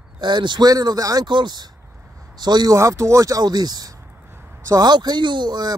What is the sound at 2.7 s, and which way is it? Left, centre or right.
Speech, right.